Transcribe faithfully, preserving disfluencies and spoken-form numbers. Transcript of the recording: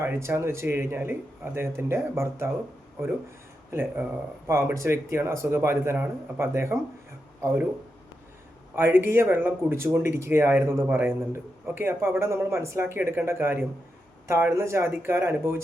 കാഴ്ച എന്ന് വെച്ച് കഴിഞ്ഞാൽ അദ്ദേഹത്തിൻ്റെ ഭർത്താവ് ഒരു അല്ലേ പാവം പിടിച്ച വ്യക്തിയാണ്, അസുഖബാധിതനാണ്. അപ്പോൾ അദ്ദേഹം ആ ഒരു അഴുകിയ വെള്ളം കുടിച്ചുകൊണ്ടിരിക്കുകയായിരുന്നു എന്ന് പറയുന്നുണ്ട്. ഓക്കെ, അപ്പോൾ അവിടെ നമ്മൾ മനസ്സിലാക്കിയെടുക്കേണ്ട കാര്യം, താഴ്ന്ന ജാതിക്കാർ അനുഭവിച്ച.